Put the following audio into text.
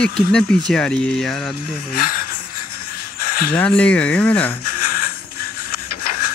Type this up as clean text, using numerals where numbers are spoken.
ये कितने पीछे आ रही है यार, अरे भाई जान लेगा क्या मेरा।